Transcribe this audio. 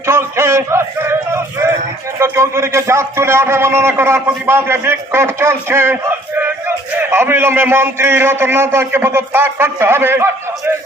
চলছে। চৌধুরীকে জাত তুলে অবমাননা করার প্রতিবাদে বিক্ষোভ চলছে। অবিলম্বে মন্ত্রী রতন নাথকে পদত্যাগ করতে হবে।